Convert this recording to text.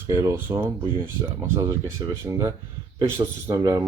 Xeyir olsun. Bu gün sizə Masazır qəsəbəsində 533 nömrəli.